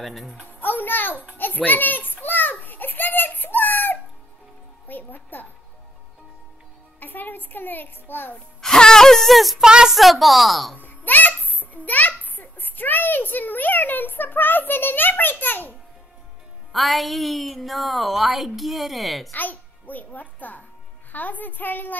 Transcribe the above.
Oh no! It's gonna explode! It's gonna explode! Wait, what the? I thought it was gonna explode. How is this possible? That's strange and weird and surprising and everything! I know, I get it. Wait, what the? How is it turning like